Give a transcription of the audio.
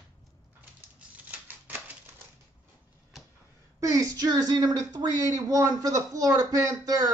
Base jersey number 381 for the Florida Panthers,